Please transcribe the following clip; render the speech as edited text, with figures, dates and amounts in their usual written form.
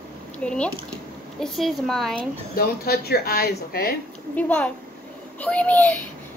You ready, Mia? This is mine. Don't touch your eyes, okay? You won't. What do you mean?